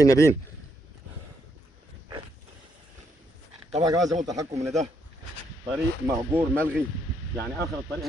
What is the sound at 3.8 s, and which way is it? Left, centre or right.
Speech, centre.